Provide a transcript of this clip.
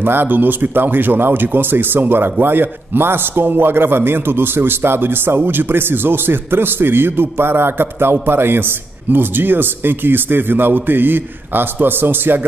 No Hospital Regional de Conceição do Araguaia, mas com o agravamento do seu estado de saúde precisou ser transferido para a capital paraense. Nos dias em que esteve na UTI, a situação se agravou.